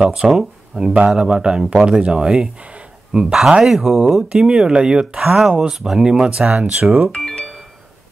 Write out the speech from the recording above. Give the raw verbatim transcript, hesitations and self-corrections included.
सक्छौँ। अनि बाह्रबाट हामी पढ्दै जाउँ है। भाइ हो, तिमीहरूलाई यो थाहा होस् भन्ने म चाहन्छु।